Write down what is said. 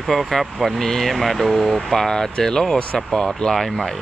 พ่อครับวันนี้มาดูปาเจโร่สปอร์ตลายใหม่